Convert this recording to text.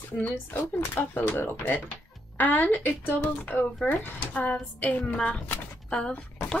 And this opens up a little bit, and it doubles over as a map of